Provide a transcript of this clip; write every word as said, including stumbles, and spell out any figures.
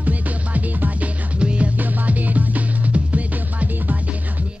With your body, body, rave your body, with your body, body.